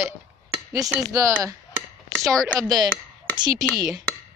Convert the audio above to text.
This is the start of the teepee.